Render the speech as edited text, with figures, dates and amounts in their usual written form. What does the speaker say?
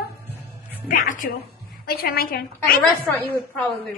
Statue. Wait, my turn. At a restaurant, you would probably.